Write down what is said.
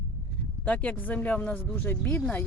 Так як земля в нас дуже бідна,